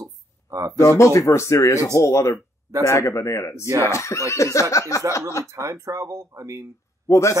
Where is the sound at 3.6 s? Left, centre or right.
Right.